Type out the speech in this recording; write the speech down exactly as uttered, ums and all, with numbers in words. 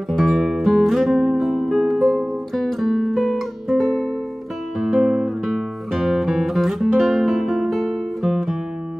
(no speech)